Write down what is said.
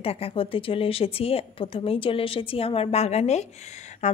দেখা করতে চলে এসেছি। প্রথমেই চলে এসেছি আমার বাগানে।